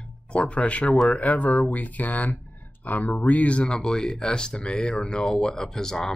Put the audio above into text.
Pore pressure wherever we can reasonably estimate or know what a Poiseuille